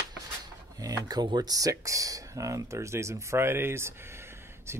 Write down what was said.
And cohort 6 on Thursdays and Fridays.